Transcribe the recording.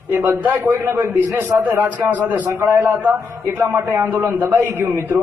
એ બધા કોઈક ને કોઈક બિઝનેસ સાથે, રાજકારણ સાથે સંકળાયેલા હતા, એટલા માટે આંદોલન દબાઈ ગયું મિત્રો.